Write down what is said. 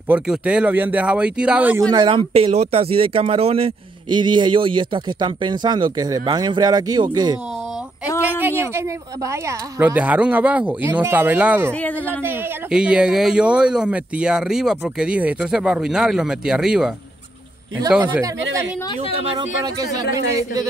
Porque ustedes lo habían dejado ahí tirado y una gran pelota así de camarones. Y dije yo, ¿y estos que están pensando? ¿Que se les van a enfriar aquí o qué? No, es que vaya, ajá. Los dejaron abajo y no estaba helado. Sí, eso es lo mío. Y llegué yo y los metí arriba porque dije, esto se va a arruinar, y los metí arriba. Entonces, mire, y un camarón para que se arruine desde